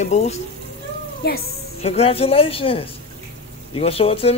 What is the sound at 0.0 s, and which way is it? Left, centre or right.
Speech, left.